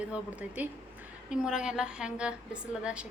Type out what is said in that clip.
ಹೋಗ್ಬಿಡ್ತೈತಿ. ನಿಮ್ಮೂರಾಗೆಲ್ಲ ಹೆಂಗೆ ಬಿಸಿಲದ?